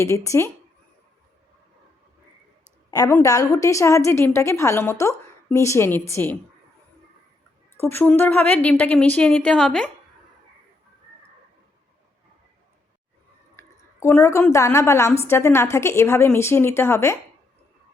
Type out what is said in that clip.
দিচ্ছি এবং ডাল ঘুঁটির সাহায্যে ডিমটাকে ভালো মতো মিশিয়ে নিচ্ছি। খুব সুন্দরভাবে ডিমটাকে মিশিয়ে নিতে হবে। কোনো রকম দানা বা লাম্পস যাতে না থাকে এভাবে মিশিয়ে নিতে হবে।